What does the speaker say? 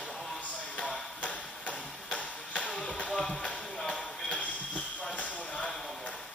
On the same line. We're just doing a little bit of work in the pool now, but we're going to try and spawn an angle on.